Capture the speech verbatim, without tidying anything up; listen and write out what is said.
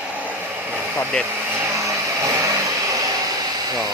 ช็อตเด็ด อ๋อ